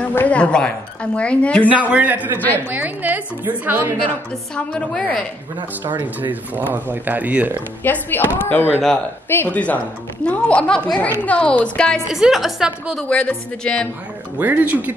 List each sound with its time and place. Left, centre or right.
0.0 s a woman's voice: left
1.7 s a man's voice: centre
4.6 s a woman's voice: centre
5.9 s speech: right
6.7 s a woman's voice: right
7.8 s a woman's voice: left
12.1 s a woman's voice: centre
13.1 s a woman's voice: centre
14.4 s a woman's voice: right